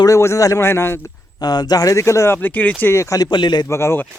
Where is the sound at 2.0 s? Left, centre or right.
Left.